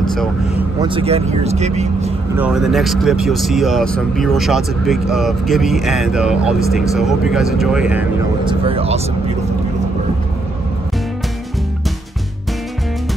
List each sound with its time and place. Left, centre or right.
0.0 s speech: centre
0.7 s speech: centre
2.3 s speech: centre
8.5 s speech: centre